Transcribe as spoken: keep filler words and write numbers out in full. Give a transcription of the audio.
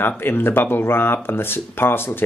Up in the bubble wrap and the parcel tape.